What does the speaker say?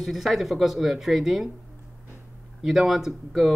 If you decide to focus on your trading, you don't want to go